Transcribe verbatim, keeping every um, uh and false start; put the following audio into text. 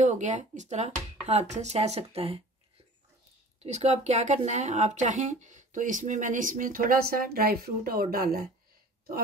हो गया, इस तरह हाथ से सह सकता है। तो इसको आप क्या करना है, आप चाहें तो इसमें मैंने इसमें थोड़ा सा ड्राई फ्रूट और डाला है। तो।